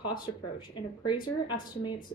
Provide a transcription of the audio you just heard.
Cost approach, an appraiser estimates